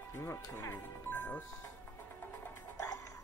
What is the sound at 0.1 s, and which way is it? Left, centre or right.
Speech, left.